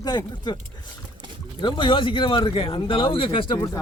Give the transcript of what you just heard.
ரொம்ப யோசிக்கிற மாதிரி இருக்கேன். அந்த அளவுக்கு கஷ்டப்பட்டு.